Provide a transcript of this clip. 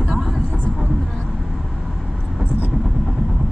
Mahal din sa Conrad.